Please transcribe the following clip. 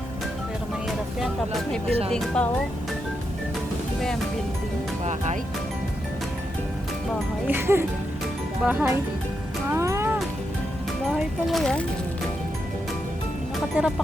Pero mahirap yan. Tapos may building pa, oh. Ano ba yan, building? Bahay. Bahay. Bahay. Ah, bahay pala yan. Nakatira pa.